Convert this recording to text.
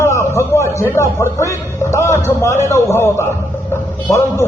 भगवा झेंडा फडकवीत ताठ मानेनं उभा होता. परंतु.